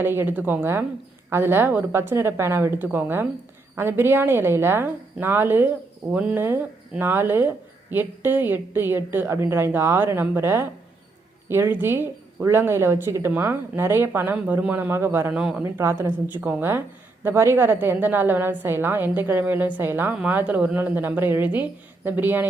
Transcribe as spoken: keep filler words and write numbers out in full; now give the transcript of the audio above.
இலையை எடுத்துக்கோங்க. அதில் ஒரு பச்சை நிற பேனாவை எடுத்துக்கோங்க. அந்த பிரியாணி இலையில் நாலு ஒன்று நாலு எட்டு எட்டு எட்டு அப்படின்ற இந்த ஆறு நம்பரை எழுதி உள்ளங்கையில் வச்சுக்கிட்டுமா நிறைய பணம் வருமானமாக வரணும் அப்படின்னு பிரார்த்தனை செஞ்சுக்கோங்க. இந்த பரிகாரத்தை எந்த நாளில் வேணாலும் செய்யலாம், எந்த கிழமையிலும் செய்யலாம். மாதத்தில் ஒரு நாள் இந்த நம்பரை எழுதி இந்த பிரியாணி.